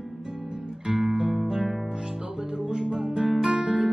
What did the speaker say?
Чтобы дружба.